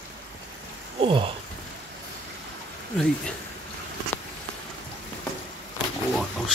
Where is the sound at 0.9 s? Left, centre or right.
Right.